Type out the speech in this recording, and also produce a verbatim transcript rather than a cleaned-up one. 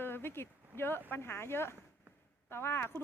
วิกฤตเยอะปัญหาเยอะ แต่ว่าคุณ